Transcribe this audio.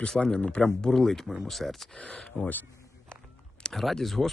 післання, ну, прям бурлить в моєму серці. Ось. Радість Господа.